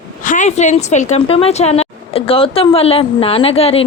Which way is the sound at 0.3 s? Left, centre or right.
Left.